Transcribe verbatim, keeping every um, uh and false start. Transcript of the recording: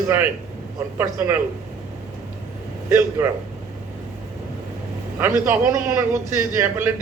Resign on personal health ground. আমি তখনও মনে করছি যে অ্যাপেলেট।